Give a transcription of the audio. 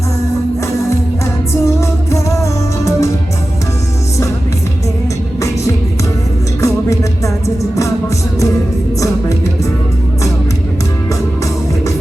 อ่านอ่านอ่านทุกคำ ฉันไม่สนิทไม่ใช่ไม่คิดขอเป็นนานๆเธอจะพาของฉันผิดทำไมกันผิดทำไมกัน